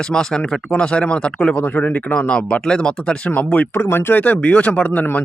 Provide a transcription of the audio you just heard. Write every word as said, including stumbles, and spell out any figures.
Mask అన్ని పెట్టుకున్నా సరే మనం తట్టుకోలేకపోతాం. చూడండి, ఇక్కడ నా బట్టలు అయితే మొత్తం తడిసి మబ్బు. ఇప్పుడు మంచు అయితే బీభత్సం పడుతుందండి. మంచు.